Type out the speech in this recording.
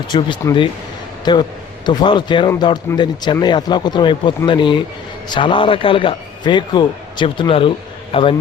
చూపిస్తుంది. తుఫాను తీరం దాటుతుందని, చెన్నై అతలాకుతలం అయిపోతుందని చాలా రకాలుగా ఫేక్ చెబుతున్నారు. అవన్నీ.